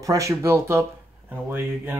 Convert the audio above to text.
Pressure built up, and away you. And